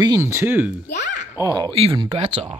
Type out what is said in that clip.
Green too? Yeah. Oh, even better.